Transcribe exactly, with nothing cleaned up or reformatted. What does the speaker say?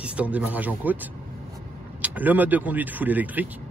Assistant démarrage en côte, le mode de conduite full électrique.